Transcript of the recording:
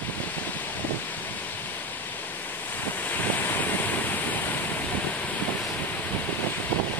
(no speech)